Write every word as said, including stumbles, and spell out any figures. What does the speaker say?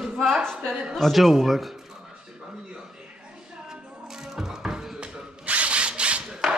Dwa, cztery, no A gdzie ołówek?